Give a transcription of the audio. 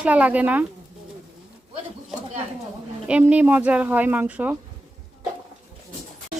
লাগে না, এমনি মজার হয় মাংস।